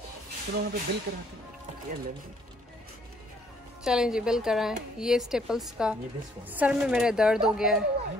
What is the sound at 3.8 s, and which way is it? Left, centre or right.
A woman's voice, centre.